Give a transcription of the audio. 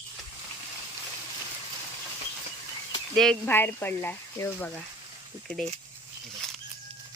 देख बाहेर पडला. हे बघा इकडे.